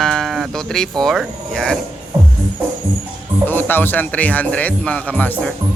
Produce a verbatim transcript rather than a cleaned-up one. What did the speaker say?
two three four. Yan. two thousand three hundred mga kamaster.